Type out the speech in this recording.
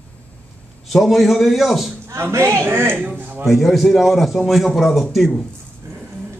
Somos hijos de Dios. Amén. Pues yo voy a decir ahora, somos hijos por adoptivo.